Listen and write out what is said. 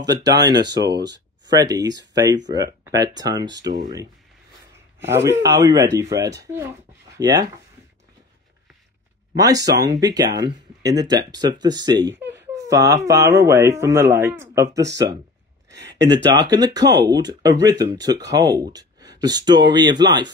The Dinosaurs, Freddie's favourite bedtime story. Are we ready, Fred? Yeah. Yeah? My song began in the depths of the sea, far, far away from the light of the sun. In the dark and the cold, a rhythm took hold. The story of life.